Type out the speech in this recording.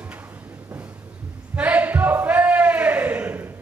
Peter Fehl!